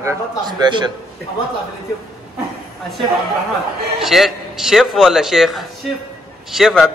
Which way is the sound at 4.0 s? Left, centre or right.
Centre.